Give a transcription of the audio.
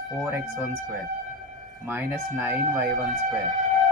4x1 square minus 9y1 square.